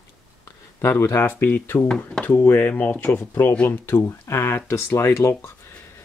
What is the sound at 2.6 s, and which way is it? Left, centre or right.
Speech, left.